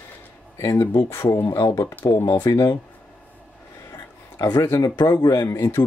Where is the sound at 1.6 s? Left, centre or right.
Left.